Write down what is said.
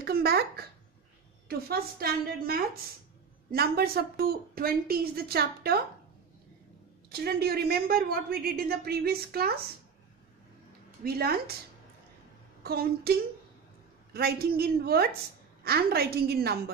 Welcome back to First Standard Maths. Numbers up to 20 is the chapter. Children, do you remember what we did in the previous class? We learnt counting, writing in words and writing in numbers.